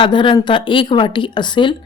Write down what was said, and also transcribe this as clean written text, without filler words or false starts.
साधारणतः 1 वाटी असेल.